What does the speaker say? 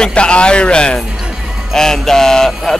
Drink the ayran. And